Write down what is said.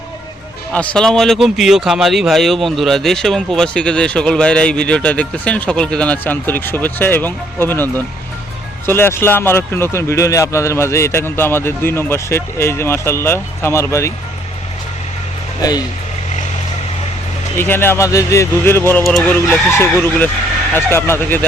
আসসালামু আলাইকুম প্রিয় খামারি ভাই ও বন্ধুরা, দেশ এবং প্রবাস থেকে যে সকল ভাইরা এই ভিডিওটা দেখতেছেন সকলকে জানাচ্ছি আন্তরিক শুভেচ্ছা এবং অভিনন্দন। চলে আসলাম আর একটি নতুন ভিডিও নিয়ে আপনাদের মাঝে। এটা কিন্তু আমাদের 2 নম্বর সেট। এই যে মাশাআল্লাহ খামার বাড়ি। এই এখানে আমাদের যে দুধের বড় বড় গরুগুলো আছে সেই গরুগুলো আজকে আপনাদেরকে।